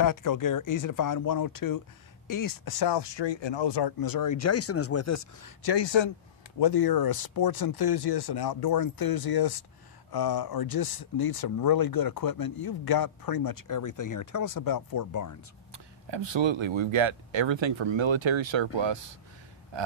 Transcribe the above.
Tactical Gear, easy to find, 102 East South Street in Ozark, Missouri. Jason is with us. Jason, whether you're a sports enthusiast, an outdoor enthusiast, or just need some really good equipment, you've got pretty much everything here. Tell us about Fort Barnes. Absolutely. We've got everything from military surplus.